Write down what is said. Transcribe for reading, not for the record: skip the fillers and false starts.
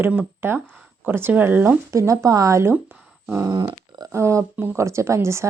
ഒരു മുട്ട, കുറച്ച് വെള്ളം, പിന്നെ പാലും കുറച്ച് പഞ്ചസാര.